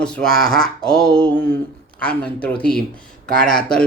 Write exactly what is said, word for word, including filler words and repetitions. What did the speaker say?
સ્વાહા ઓમ આ મંત્રોથી કાળા તલ.